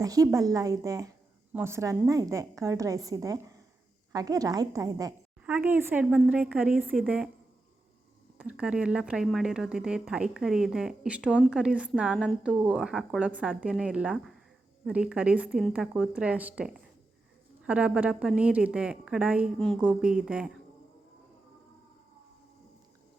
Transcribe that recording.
ದಹಿ ಬಲ್ಲ ಇದೆ, ಮೊಸರನ್ನ ಇದೆ, ಕರ್ಡ್ ರೈಸ್ ಇದೆ, ಹಾಗೆ ರಾಯ್ತ ಇದೆ. ಹಾಗೆ ಈ ಸೈಡ್ ಬಂದರೆ ಕರೀಸ್ ಇದೆ, ತರಕಾರಿ ಎಲ್ಲ ಫ್ರೈ ಮಾಡಿರೋದಿದೆ, ಥಾಯ್ ಕರಿ ಇದೆ. ಇಷ್ಟೊಂದು ಕರೀಸ್ ನಾನಂತೂ ಹಾಕ್ಕೊಳ್ಳೋಕೆ ಸಾಧ್ಯನೇ ಇಲ್ಲ, ಬರೀ ಕರೀಸ್ ತಿಂತ ಕೂತ್ರೆ ಅಷ್ಟೇ. ಹರಬರ ಪನ್ನೀರ್ ಇದೆ, ಕಡಾಯಿ ಗೋಬಿ ಇದೆ.